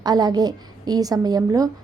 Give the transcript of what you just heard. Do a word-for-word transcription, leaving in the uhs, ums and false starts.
అలాగే ఈ సమయంలో.